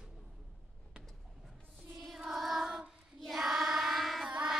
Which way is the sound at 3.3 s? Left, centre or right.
Centre.